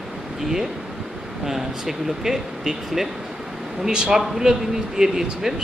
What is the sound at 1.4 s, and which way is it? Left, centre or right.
Speech, centre.